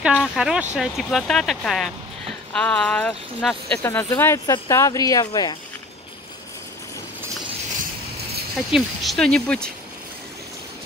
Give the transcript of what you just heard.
Хорошая теплота такая. У нас это называется Таврия В. Хотим что-нибудь.